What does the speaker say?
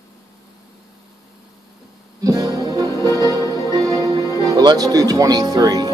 But let's do 23.